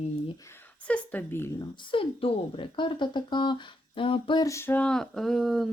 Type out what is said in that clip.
Все стабільно, все добре. Карта така перша.